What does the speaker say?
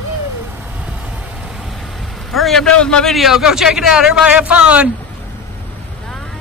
Hurry, I'm done with my video. Go check it out. Everybody have fun.